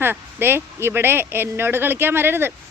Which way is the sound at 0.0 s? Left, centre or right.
Right.